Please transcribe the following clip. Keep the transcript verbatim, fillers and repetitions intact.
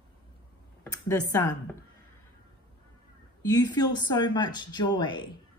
The Sun. You feel so much joy.